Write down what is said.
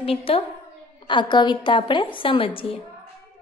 મિત્રો, આ કવિતા આપણે સમજીએ.